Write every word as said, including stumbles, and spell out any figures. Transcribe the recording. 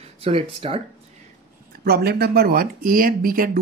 So let's start. Problem number one, A and B can do.